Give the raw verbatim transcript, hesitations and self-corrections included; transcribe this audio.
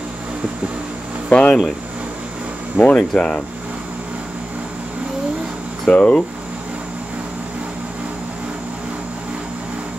Finally, morning time. Me. So?